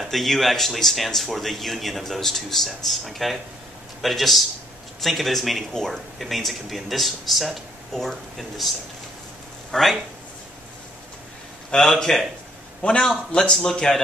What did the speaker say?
The U actually stands for the union of those two sets, okay? But it just, think of it as meaning or. It means it can be in this set or in this set. All right? Okay. Well, now let's look at